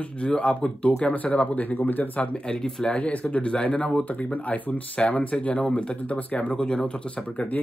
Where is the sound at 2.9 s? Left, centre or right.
Left.